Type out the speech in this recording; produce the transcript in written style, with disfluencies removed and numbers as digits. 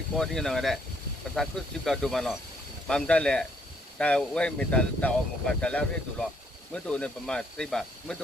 ကိးဒံနီၢ်ဂၤဒဲး ပသးခုစံးဘျုးဒိၣ်မးလီၤ. ဘၣ်မတၤလဲၣ် တၢ်ဝဲမ့ၢ်တၢ်အီၣ်မိၢ်ပၢ်တၢ်လၢအရ့ဒိၣ်လီၤ. မ့ၢ်တအိၣ်န့ၣ် ပမၤတသ့ဘၣ်, မ့ၢ်တ